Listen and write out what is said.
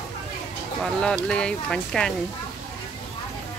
បលតលាយបាញ់កាញ់។